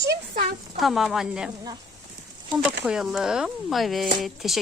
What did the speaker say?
Sen Tamam annem. Bunu da koyalım. Evet. Teşekkür.